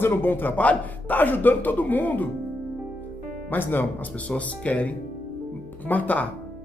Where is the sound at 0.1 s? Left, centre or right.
Left.